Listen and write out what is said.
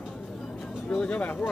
有个小百货。